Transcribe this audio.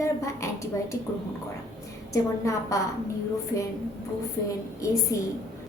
বা অ্যান্টিবায়োটিক গ্রহণ করা, যেমন নাপা, নিউরোফেন, ব্রুফেন, এসি।